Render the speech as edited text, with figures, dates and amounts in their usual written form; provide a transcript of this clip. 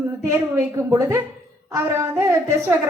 தேர்வு வைக்கும் பொழுது அவரை வந்து டெஸ்ட் வைக்கிற.